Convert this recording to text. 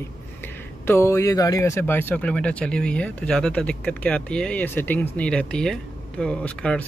तो ये गाड़ी वैसे 2200 किलोमीटर चली हुई है। तो ज़्यादातर दिक्कत क्या आती है, ये सेटिंग्स नहीं रहती है, तो उस कारण।